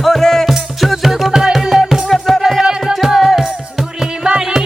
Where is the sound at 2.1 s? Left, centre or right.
Centre.